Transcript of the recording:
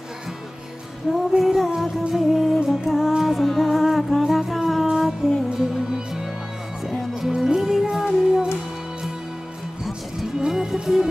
伸びた髪は風がからかってる。全部意味あるよ。立ち止まった。